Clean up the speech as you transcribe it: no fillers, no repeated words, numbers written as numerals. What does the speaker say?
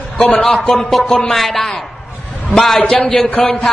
ក៏មិនអស់គុណពុកគុណម៉ែដែរ។ បើអញ្ចឹងយើងឃើញថា